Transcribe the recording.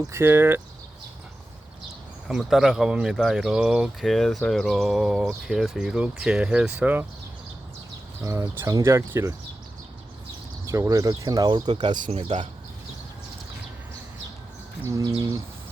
이렇게 한번 따라가 봅니다. 이렇게 해서 이렇게 해서 이렇게 해서 정자길 쪽으로 이렇게 나올 것 같습니다.